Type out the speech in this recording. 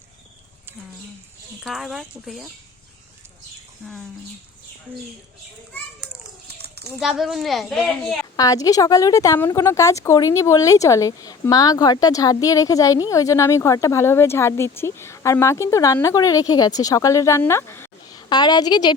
হ্যাঁ, খা এবার উঠে যা। হ্যাঁ। আজকে সকালে উঠে তেমন কোনো কাজ করিনি বললেই চলে। মা ঘরটা ঝাড় দিয়ে রেখে যায়নি, ওই জন্য আমি ঘরটা ভালোভাবে ঝাড় দিচ্ছি। আর মা কিন্তু রান্না করে রেখে গেছে সকালের রান্না। আর আজকে।